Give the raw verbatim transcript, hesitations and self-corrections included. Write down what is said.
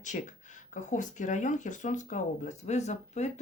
Чик, Каховський район, Херсонська область. Ви запитували.